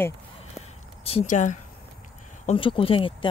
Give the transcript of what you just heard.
진짜 엄청 고생했다.